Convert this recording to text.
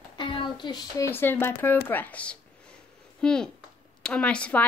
And I'll just show you some of my progress. On my survival.